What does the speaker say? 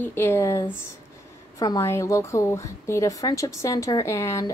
Is from my local Native Friendship Center, and